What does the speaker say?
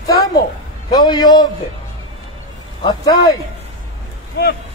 Tamo, kao i ovde. A taj